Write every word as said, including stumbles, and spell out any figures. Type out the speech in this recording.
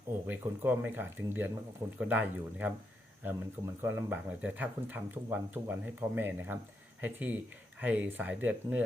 โอ้ยคนก็ไม่ขาดถึงเดือนมันก็คนก็ได้อยู่นะครับเออมันก็มันก็ลำบากหน่อยแต่ถ้าคุณทำทุกวันทุกวันให้พ่อแม่นะครับ ให้ที่ให้สายเลือดเนื้อ